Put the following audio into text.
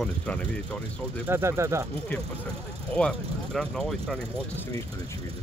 One strane, vidite, oni su ovde Da. Luke, pa sve. Ova strana, na ovoj strani mosta se ništa neće videti.